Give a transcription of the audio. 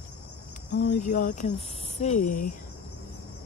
I don't know if you all can see.